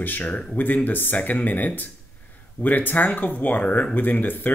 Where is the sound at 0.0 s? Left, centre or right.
Left.